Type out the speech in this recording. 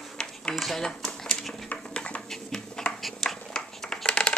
Hey, Shiloh.